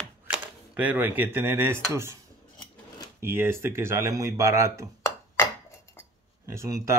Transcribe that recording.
Pero hay que tener estos y este que sale muy barato. Es un